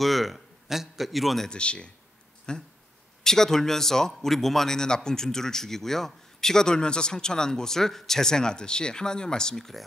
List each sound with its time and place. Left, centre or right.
0.0 s speech: centre
1.5 s speech: left